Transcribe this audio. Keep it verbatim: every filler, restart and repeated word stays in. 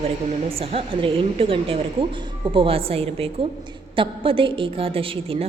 ಸಹ, ಅಂದರೆ ಎಂಟು ಗಂಟೆವರೆಗೂ ಉಪವಾಸ ಇರಬೇಕು. ತಪ್ಪದೆ ಏಕಾದಶಿ ದಿನ.